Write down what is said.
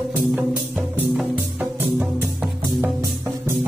(no speech)